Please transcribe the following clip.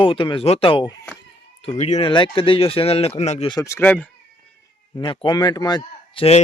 તમે જોતા હો તો વિડીયોને લાઈક કરી દેજો, ચેનલને કરી નાખજો સબસ્ક્રાઈબ ને કોમેન્ટમાં જય.